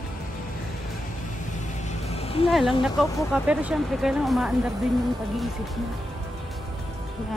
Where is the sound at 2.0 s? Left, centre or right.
Centre.